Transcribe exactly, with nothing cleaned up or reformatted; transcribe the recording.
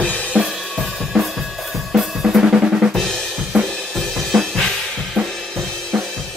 (no speech)